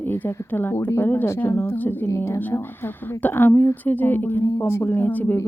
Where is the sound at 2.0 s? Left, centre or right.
Left.